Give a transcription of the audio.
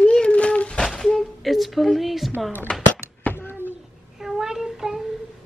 It's police, Mom. Mommy, I want to.